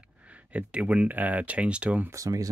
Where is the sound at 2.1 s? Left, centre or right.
Right.